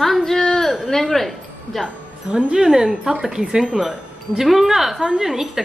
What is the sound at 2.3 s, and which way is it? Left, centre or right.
Speech, right.